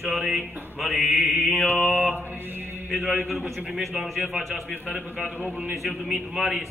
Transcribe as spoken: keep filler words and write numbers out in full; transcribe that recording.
Fecioarei Maria. Pentru ale cărui rugăciuni primești, Doamne, jertfa aceasta, iertare păcatul robului Dumnezeu Dumitru Marius.